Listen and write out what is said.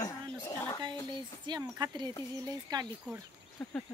अनुष्काला काय लईच जेम खात्री आहे तिची, लईच काढली खोड.